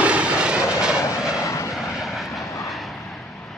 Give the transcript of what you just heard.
(no speech)